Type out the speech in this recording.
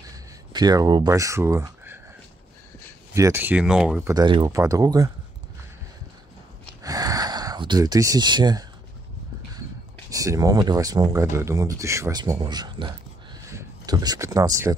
Первую большую ветхий новый подарила подруга в 2007 или 2008 году. Я думаю, в 2008 уже, да. То есть 15 лет.